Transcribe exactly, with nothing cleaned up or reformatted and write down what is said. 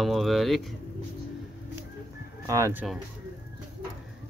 اللهم بارك. ها أنتم.